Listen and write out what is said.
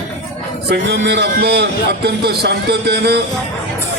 संगमनेर आपलं अत्यंत शांततेनं.